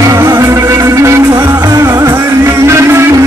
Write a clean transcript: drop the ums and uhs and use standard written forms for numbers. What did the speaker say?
(no speech)